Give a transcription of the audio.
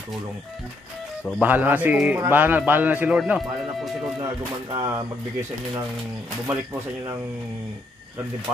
Tulong. So bahala na si Lord, no? Bahala na po si Lord na magbigay sa inyo ng bumalik po sa inyo ng gantimpala.